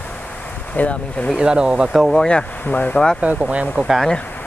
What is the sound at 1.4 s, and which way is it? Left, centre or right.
Speech, centre.